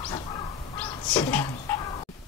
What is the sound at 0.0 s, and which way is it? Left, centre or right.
Crow, centre.